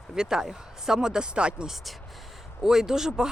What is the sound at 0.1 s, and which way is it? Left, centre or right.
Speech, centre.